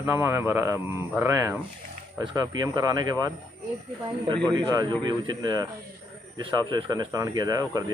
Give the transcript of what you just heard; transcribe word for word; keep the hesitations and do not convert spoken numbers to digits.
नामा में भरा भर रहे हैं हम और इसका पीएम कराने के बाद डेड बॉडी का जो भी उचित जिस हिसाब से इसका निस्तारण किया जाए वो कर दिया।